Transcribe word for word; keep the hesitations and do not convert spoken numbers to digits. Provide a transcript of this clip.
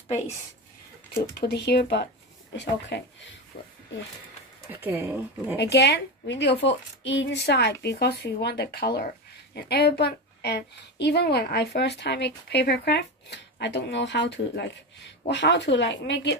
Space to put it here, but it's okay. But, yeah. Okay, next. Again, we need to fold inside because we want the color. And everyone, and even when I first time make paper craft, I don't know how to like, well, how to like make it.